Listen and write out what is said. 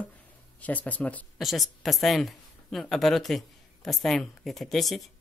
Сейчас посмотрим. Сейчас поставим, ну, обороты поставим где-то 10.